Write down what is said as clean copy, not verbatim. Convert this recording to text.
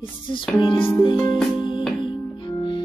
It's the sweetest thing.